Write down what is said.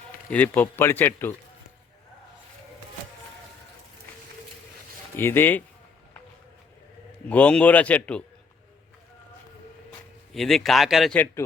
ఇది పొప్పడి చెట్టు. ఇది గోంగూర చెట్టు. ఇది కాకర చెట్టు.